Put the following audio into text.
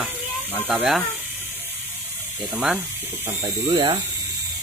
Mantap ya. Oke teman, cukup sampai dulu ya.